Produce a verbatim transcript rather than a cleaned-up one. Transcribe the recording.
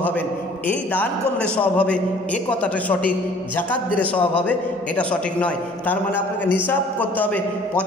হবেন। এই দান করলে সওয়াব হবে, এ কথাটা সঠিক। জাকাত দিলে সওয়াব হবে, এটা সঠিক নয়। তার মানে আপনাকে নিসাব করতে হবে।